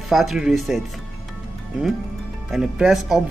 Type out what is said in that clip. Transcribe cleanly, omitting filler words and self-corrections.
Factory reset. And press up.